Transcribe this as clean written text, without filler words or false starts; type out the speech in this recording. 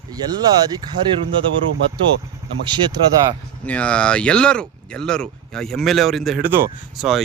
ಎಲ್ಲ ಅಧಿಕಾರಿ ವೃಂದದವರು ಮತ್ತು ನಮ್ಮ ಕ್ಷೇತ್ರದ ಎಲ್ಲರೂ MLA ಅವರಿಂದ ಹಿಡಿದು.